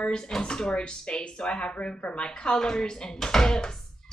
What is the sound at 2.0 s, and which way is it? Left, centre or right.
Speech, left.